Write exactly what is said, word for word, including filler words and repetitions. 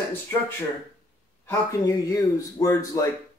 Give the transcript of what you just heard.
Sentence structure, how can you use words like